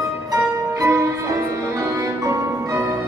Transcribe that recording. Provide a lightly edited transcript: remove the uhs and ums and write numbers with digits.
(no speech)